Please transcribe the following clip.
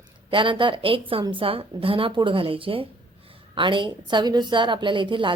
त्यानंतर 1 चमचा धनापूड घालायची आहे आणि चवीनुसार आपल्याला इथे लाल